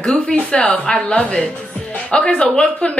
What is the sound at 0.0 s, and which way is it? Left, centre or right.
A woman's voice, centre.